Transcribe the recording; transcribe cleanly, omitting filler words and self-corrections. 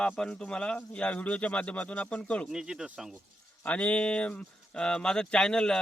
आपण तुम्हाला या व्हिडिओच्या माध्यमातून आपण कळू. निश्चितच सांगू. आणि माझं चॅनल.